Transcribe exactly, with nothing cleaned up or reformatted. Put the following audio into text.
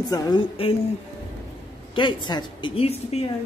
Zone in Gateshead. It used to be a